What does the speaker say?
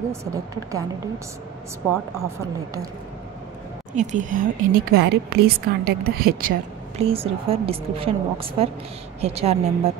The selected candidates spot offer letter. If you have any query, please contact the HR. Please refer description box for HR number.